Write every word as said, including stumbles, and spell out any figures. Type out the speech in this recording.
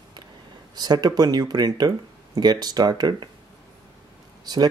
Set up a new printer, get started. Select